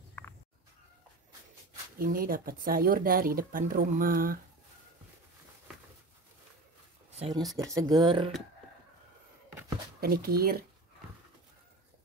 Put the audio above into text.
Ini dapat sayur dari depan rumah. Sayurnya seger-seger. Kenikir.